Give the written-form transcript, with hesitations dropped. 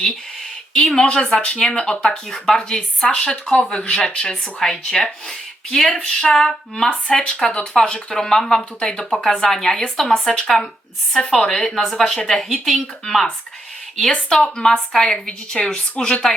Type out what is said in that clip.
I może zaczniemy od takich bardziej saszetkowych rzeczy, słuchajcie. Pierwsza maseczka do twarzy, którą mam Wam tutaj do pokazania, jest to maseczka z Sephory, nazywa się The Heating Mask. Jest to maska, jak widzicie, już zużyta.